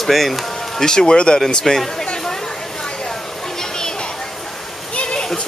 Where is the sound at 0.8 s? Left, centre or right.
Left.